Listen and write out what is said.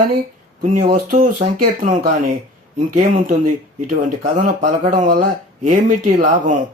కానీ పుణ్య వస్తువు సంకీర్తనం కానీ ఇంకేముంటుంది? ఇటువంటి కథను పలకడం వల్ల ఏమిటి లాభం?